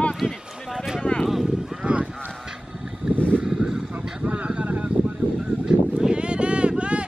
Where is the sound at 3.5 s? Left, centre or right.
Centre.